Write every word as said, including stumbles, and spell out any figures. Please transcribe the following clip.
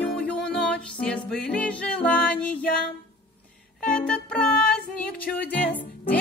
Ночь все сбылись желания. Этот праздник чудес.